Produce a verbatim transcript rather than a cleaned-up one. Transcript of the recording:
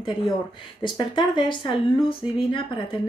Interior, despertar de esa luz divina para tener